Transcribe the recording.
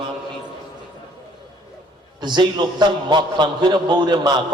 যেই লোকটা মদ পান করে বউরে মা।